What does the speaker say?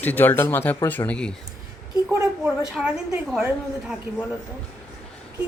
জল টল মাথায় পড়েছিল নাকি? কি করে পড়বে, সারাদিন তো এই ঘরের মধ্যে থাকি বলো তো, কি।